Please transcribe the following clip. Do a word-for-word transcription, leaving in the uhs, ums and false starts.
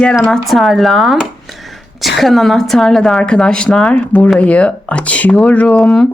Diğer anahtarla, çıkan anahtarla da arkadaşlar burayı açıyorum.